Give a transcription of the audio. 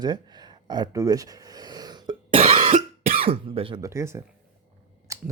যে R2 ব্যাসার্ধ, ঠিক আছে।